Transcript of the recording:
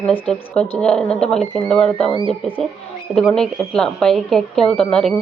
Steps కొంచెం జారిందంటే మళ్ళీ కింద పడతామని చెప్పేసి ఇదిగోండి ఇట్లా పైకి ఎక్కి వెళ్తున్నారు.